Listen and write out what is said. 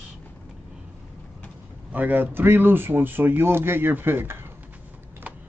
I got three loose ones, so you will get your pick.